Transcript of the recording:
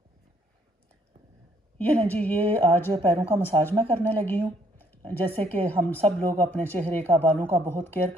ये लें जी, ये आज पैरों का मसाज मैं करने लगी हूँ। जैसे कि हम सब लोग अपने चेहरे का, बालों का बहुत केयर।